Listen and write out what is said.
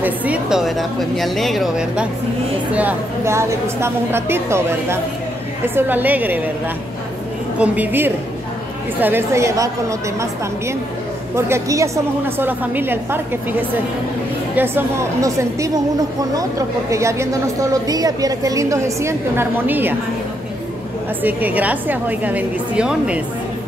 Besito, ¿verdad? Pues me alegro, ¿verdad? Sí. O sea, ya degustamos un ratito, ¿verdad? Eso es lo alegre, ¿verdad? Convivir y saberse llevar con los demás también. Porque aquí ya somos una sola familia, el parque, fíjese. Ya somos, nos sentimos unos con otros, porque ya viéndonos todos los días, viera qué lindo se siente, una armonía. Así que gracias, oiga, bendiciones.